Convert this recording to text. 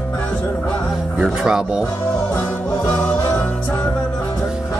Your treble.